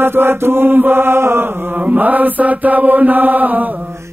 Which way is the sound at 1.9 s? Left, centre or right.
Right.